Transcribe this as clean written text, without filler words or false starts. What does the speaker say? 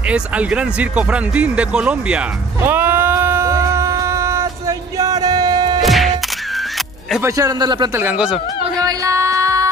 Es al Gran Circo Frandín de Colombia. ¡Oh, señores! Es para echar a andar la planta del gangoso. Vamos a bailar.